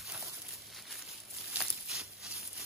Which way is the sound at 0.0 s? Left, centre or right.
Centre.